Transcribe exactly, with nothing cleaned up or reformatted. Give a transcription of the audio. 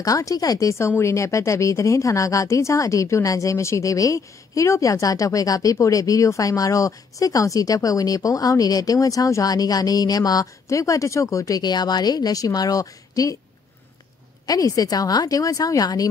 ကထိခိုက်သေးဆုံးမှုတွေနဲ့ပတ်သက်ပြီး သတင်းဌာနက သီးခြားအတည်ပြုနိုင်ခြင်းမရှိသေးပေ။ ဟီရိုပြောက်ကျားတပ်ဖွဲ့ကပေးပို့တဲ့ဗီဒီယိုဖိုင်မှာတော့ စစ်ကောင်စီတပ်ဖွဲ့ဝင်တွေပုံအောင်းနေတဲ့ တင်းဝဲချောင်းရွာအနီးကနေအိမ်ထဲမှာ သွေးကွက်တချို့ကိုတွေ့ကြရပါတယ်။ လက်ရှိမှာတော့ ဒီအဲ့ဒီစစ်ကြောင်းဟာ တင်းဝဲချောင်းရွာအနီး